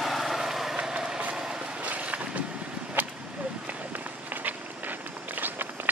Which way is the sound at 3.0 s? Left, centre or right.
Right.